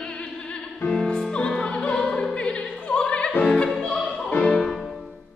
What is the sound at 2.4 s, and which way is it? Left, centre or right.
Opera, left.